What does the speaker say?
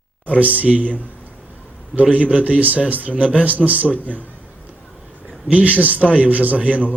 Росії. Дорогі брати і сестри, Небесна Сотня. Більше 100 вже загинуло.